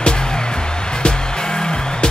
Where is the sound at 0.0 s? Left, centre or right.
Left.